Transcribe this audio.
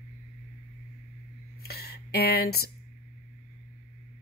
And